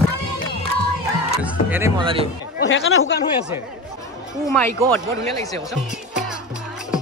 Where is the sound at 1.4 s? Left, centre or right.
Centre.